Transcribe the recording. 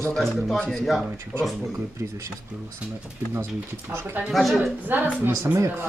Задасть питання, я розповім. Коли прізвище спливло саме під назвою Тітушки. А питання Значить, Не зараз можна саме як задавати?